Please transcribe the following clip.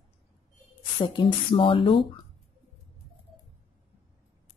Second small loop.